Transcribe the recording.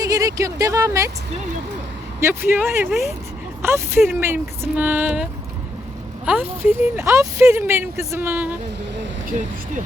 Gerek yok. Devam et. Yapıyor, evet. Aferin benim kızıma. Aferin, aferin benim kızıma. Bir kere düştü ya.